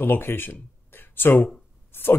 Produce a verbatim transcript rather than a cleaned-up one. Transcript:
The location. So